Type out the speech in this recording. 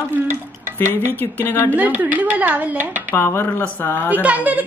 ഫെവിക്വിക്കിനെക്കാട്ടിലും തുള്ളി പോലെ ആവല്ലേ പവറുള്ള സാധനം.